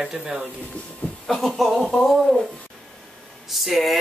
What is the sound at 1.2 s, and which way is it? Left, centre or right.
Speech, centre.